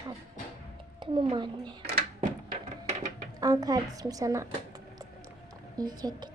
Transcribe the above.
Tamam anne. Al kardeşim, sana yiyecek.